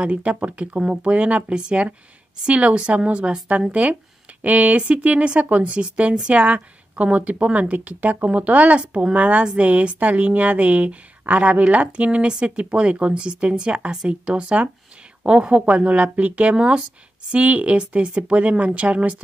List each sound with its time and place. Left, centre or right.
0.0 s speech: centre